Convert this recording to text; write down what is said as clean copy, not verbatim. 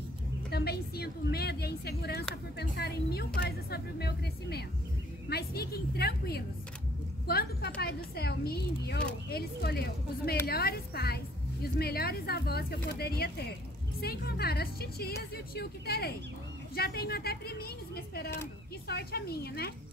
Também sinto o medo e a insegurança por pensar em mil coisas sobre o meu crescimento. Mas fiquem tranquilos. Quando o Papai do Céu me enviou, ele escolheu os melhores pais e os melhores avós que eu poderia ter. Sem contar as titias e o tio que terei. Já tenho até priminhos me esperando. Que sorte a minha, né?